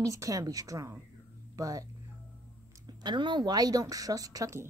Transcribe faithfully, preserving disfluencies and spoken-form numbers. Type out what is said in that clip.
Babies can be strong, but I don't know why you don't trust Chucky.